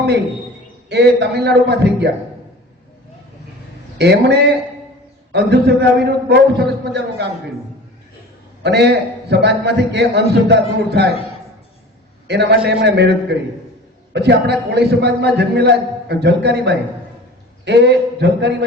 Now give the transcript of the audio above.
એ તમિલનાડુમાં થઈ ગયા. એમણે અંધશ્રદ્ધા વિરુદ્ધ બહુ સરસ મજાનું કામ કર્યું અને સમાજમાંથી કે અંધશ્રદ્ધા દૂર થાય એના માટે એમણે મહેનત કરી. પછી આપણા કોળી સમાજમાં જન્મેલા ઝલકારીબાઈ, એ ઝલકારીબાઈ.